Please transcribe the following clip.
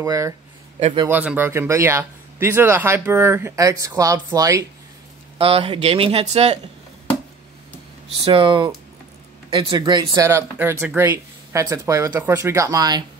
Wear if it wasn't broken. But yeah, these are the HyperX Cloudflight gaming headset. So it's a great setup, or it's a great headset to play with. Of course, we got my